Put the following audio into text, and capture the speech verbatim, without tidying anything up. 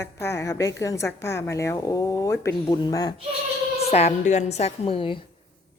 ซักผ้าครับได้เครื่องซักผ้ามาแล้ว โอ้ยเป็นบุญมาก สามเดือนซักมือ